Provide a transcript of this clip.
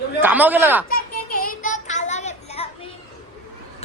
कामावर गेला का? खाला घेतला.